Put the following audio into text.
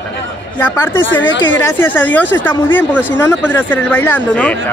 Y aparte se ve que gracias a Dios está muy bien, porque si no, no podría hacer el bailando, ¿no? Sí, está.